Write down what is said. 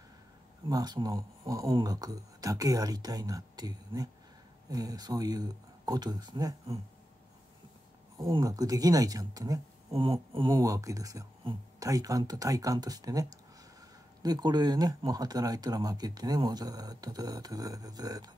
まあその音楽だけやりたいなっていうね、そういうことですね。うん。音楽できないじゃんってね、思うわけですよ。うん。体感としてね。で、これね、もう働いたら負けてね、もうずっとずっとずっとずっと。